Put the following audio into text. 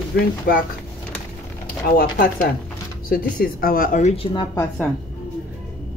Bring back our pattern. So this is our original pattern.